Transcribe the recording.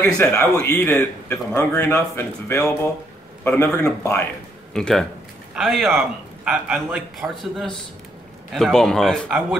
Like I said, I will eat it if I'm hungry enough and it's available, but I'm never going to buy it. Okay. I like parts of this. And the bottom half. I would.